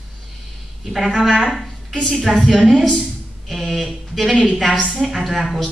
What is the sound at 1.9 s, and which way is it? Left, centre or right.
Speech, left.